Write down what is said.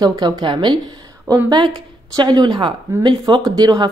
كاوكاو كامل. ومن بعد تشعلوا لها من الفوق، ديروها.